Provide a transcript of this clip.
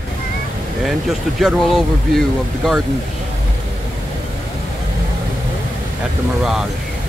And just a general overview of the gardens at the Mirage.